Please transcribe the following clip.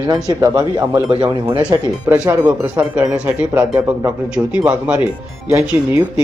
योजनांची प्रभावी अंमलबजावणी होण्यासाठी प्रचार व प्रसार करण्यासाठी प्राध्यापक डॉक्टर ज्योती वाघमारे यांची नियुक्ती.